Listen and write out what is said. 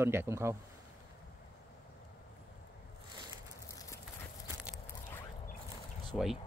ต้นใหญ่ของเขา สวย